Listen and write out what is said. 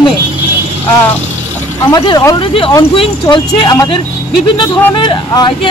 আমাদের already ongoing চলছে। আমাদের বিভিন্ন ধরনের।